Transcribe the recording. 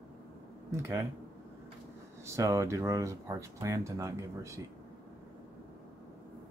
Okay. So did Rosa Parks plan to not give her seat?